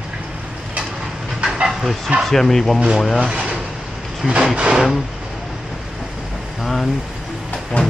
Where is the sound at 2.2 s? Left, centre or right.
Centre.